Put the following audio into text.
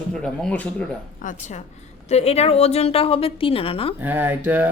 মঙ্গলসূত্রটা। আচ্ছা, তো এটার ওজনটা হবে 3 আনা না? হ্যাঁ, এটা।